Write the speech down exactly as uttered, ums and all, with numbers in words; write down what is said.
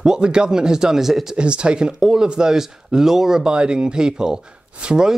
What the government has done is it has taken all of those law-abiding people, thrown